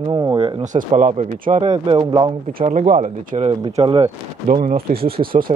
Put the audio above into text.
Nu se spălau pe picioare, umblau în picioarele goale. Deci picioarele Domnului nostru Iisus Hristos.